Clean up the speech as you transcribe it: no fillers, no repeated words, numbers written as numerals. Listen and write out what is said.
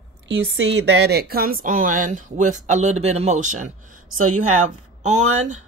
You see that it comes on with a little bit of motion. So you have on,